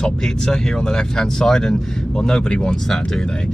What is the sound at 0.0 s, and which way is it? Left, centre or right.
Speech, centre.